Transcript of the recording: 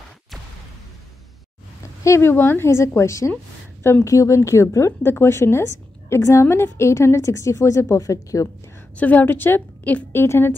Hey everyone, here's a question from Cube and Cuberoot. The question is, examine if 864 is a perfect cube. So we have to check if 864